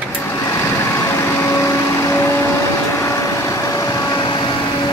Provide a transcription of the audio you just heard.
(no speech)